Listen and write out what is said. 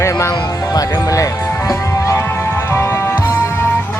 Memang pada melek.